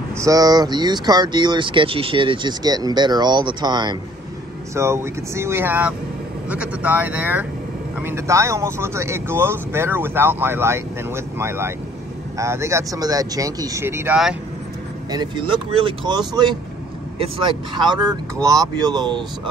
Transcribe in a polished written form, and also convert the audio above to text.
So the used car dealer sketchy shit is just getting better all the time. So we can see we have, look at the dye there. I mean, the dye almost looks like it glows better without my light than with my light. They got some of that janky shitty dye. And if you look really closely, it's like powdered globules.